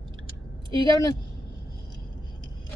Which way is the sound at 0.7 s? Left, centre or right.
Centre.